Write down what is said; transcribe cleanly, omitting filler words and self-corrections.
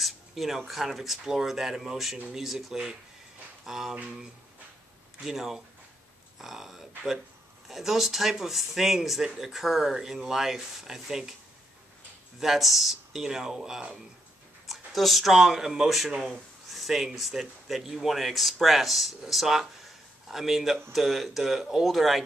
you know, kind of explore that emotion musically, you know, but those type of things that occur in life, I think that's, you know, those strong emotional things that you want to express. So I mean, the older I